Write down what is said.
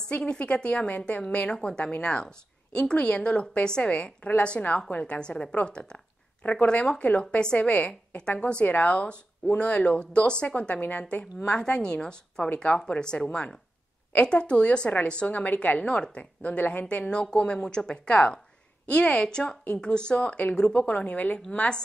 Significativamente menos contaminados, incluyendo los PCB relacionados con el cáncer de próstata. Recordemos que los PCB están considerados uno de los 12 contaminantes más dañinos fabricados por el ser humano. Este estudio se realizó en América del Norte, donde la gente no come mucho pescado, y de hecho incluso el grupo con los niveles más